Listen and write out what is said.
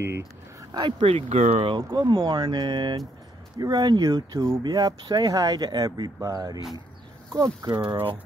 Hi, pretty girl. Good morning. You're on YouTube. Yep, say hi to everybody. Good girl.